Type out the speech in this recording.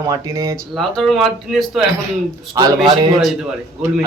Martinez. Lautaro Martinez তো এখন Alvarez. বলা যেতে পারে গোল।